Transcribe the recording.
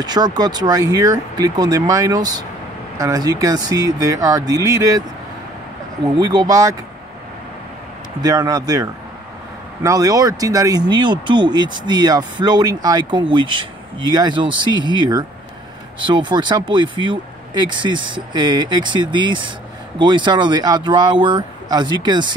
Shortcuts right here, click on the minus, and as you can see, they are deleted. When we go back, they are not there. Now the other thing that is new too, it's the floating icon, which you guys don't see here. So for example, if you exit this, go inside of the app drawer, as you can see,